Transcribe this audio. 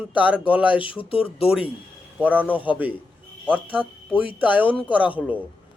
তার গলায় সুতোর দড়ি পরানো হবে, অর্থাৎ পৈতায়ন করা হলো।